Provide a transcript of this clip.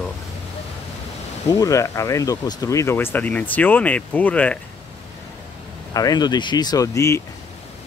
Pur avendo costruito questa dimensione e pur avendo deciso di